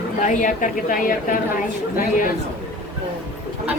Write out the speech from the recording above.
Tahi Akter K? তাহি Akter, Tahiya.